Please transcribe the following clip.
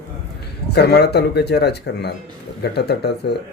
करमाळा तालुक्याच्या राजकारणात गटातटाचं.